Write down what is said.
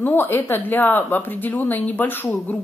Но это для определенной небольшой группы.